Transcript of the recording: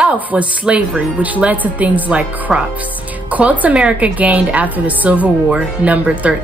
South was slavery, which led to things like crops. Quotes America gained after the Civil War, number 13.